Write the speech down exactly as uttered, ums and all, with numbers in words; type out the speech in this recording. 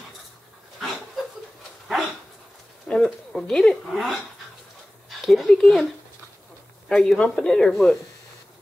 And well, get it. Get it again. Are you humping it or what?